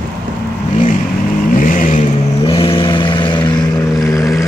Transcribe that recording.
(no speech)